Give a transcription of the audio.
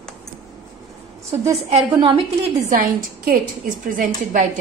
So this ergonomically designed kit is presented by